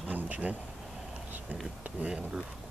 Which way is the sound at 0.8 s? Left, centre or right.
Centre.